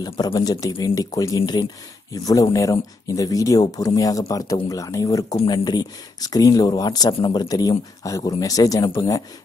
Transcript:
பிரபஞ்சத்தை வேண்டிக் கொள்கின்றேன். இவ்வளவு நேரம் இந்த வீடியோவை பொறுமையாக பார்த்த உங்கள் அனைவருக்கும் நன்றி. ஸ்க்ரீனில் ஒரு வாட்ஸ்அப் நம்பர் தெரியும், அதுக்கு ஒரு மெசேஜ் அனுப்புங்க.